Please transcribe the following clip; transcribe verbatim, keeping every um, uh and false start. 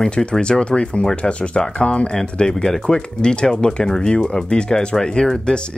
two three zero three from wear testers dot com, and today we got a quick detailed look and review of these guys right here. This